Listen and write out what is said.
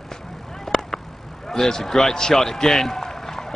There's a great shot again.